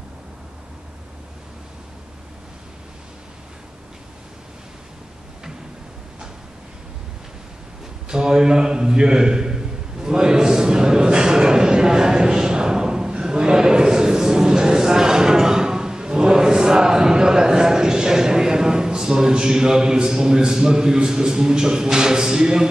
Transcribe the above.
Tajna vjere. Tvoju smrt, Gospodine, navještamo, Tvoje uskrsnuće slavimo, Tvoj slavni dolazak iščekujemo. Slaveći dakle spomen smrti i uskrsnuća Tvoga Sina,